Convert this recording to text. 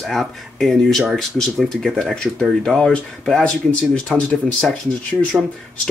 App and use our exclusive link to get that extra $30. But as you can see, there's tons of different sections to choose from.